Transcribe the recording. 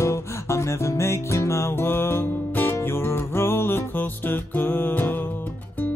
I'll never make you my world. You're a roller coaster girl.